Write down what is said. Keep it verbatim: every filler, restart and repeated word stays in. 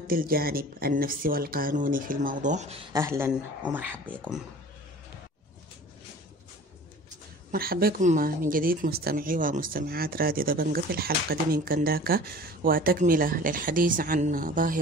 الجانب النفسي والقانوني في الموضوع. أهلا ومرحبا بكم. مرحبا بكم من جديد مستمعي ومستمعات راديو دبنقا في الحلقة دي من كنداكا، وتكملة للحديث عن ظاهرة.